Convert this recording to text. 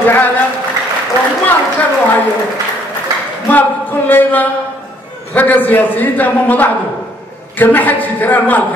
Tacaala oo maalkan u hayo, maalka kolleyba ragga siyaasiyiinta ama madaxdu kama xaji karaan maalka.